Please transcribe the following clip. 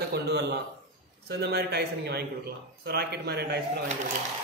கொண்டு வரலாம். ஸோ இந்த மாதிரி டாய்ஸை நீங்கள் வாங்கி கொடுக்கலாம். ஸோ ராக்கெட் மாதிரி டாய்ஸ் கூட வாங்கி கொடுக்கலாம்.